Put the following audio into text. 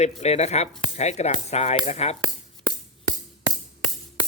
บเลยนะครับ ใช้กระดาษทรายนะครับ